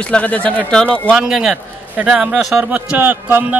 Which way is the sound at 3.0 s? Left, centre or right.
Right.